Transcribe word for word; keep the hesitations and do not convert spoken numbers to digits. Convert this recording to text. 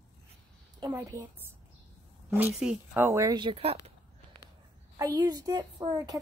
In my pants. Let me see. Oh, where's your cup? I used it for